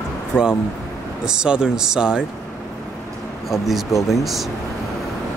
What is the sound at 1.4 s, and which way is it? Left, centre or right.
Speech, centre.